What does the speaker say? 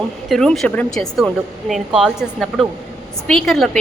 Room శుభ్రం చేస్తూ ఉండు. నేను కాల్ చేసినప్పుడు స్పీకర్లో.